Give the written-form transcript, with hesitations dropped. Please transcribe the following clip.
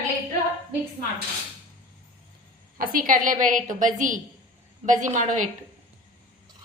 ಕಡಲೆ ಹಿಟ್ಟು ಮಿಕ್ಸ್ ಮಾಡ್ಬೇಕು. ಹಸಿ ಕಡಲೆಬೇಳೆ ಹಿಟ್ಟು, ಬಜ್ಜಿ ಬಜ್ಜಿ ಮಾಡೋ ಹಿಟ್ಟು.